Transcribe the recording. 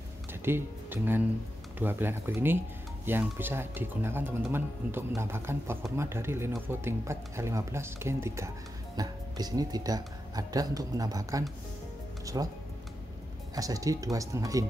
Jadi dengan dua pilihan upgrade ini yang bisa digunakan teman-teman untuk menambahkan performa dari Lenovo ThinkPad L15 Gen 3. Nah, di sini tidak ada untuk menambahkan slot SSD 2,5 in.